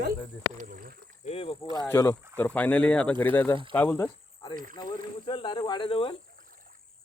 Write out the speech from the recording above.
चलो, तर फायनली आता घरी जायचं. काय बोलतोस? अरे, इथना वर निघू, चल डायरेक्ट वाड्याजवळ.